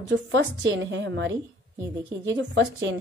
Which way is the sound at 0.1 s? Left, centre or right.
Right.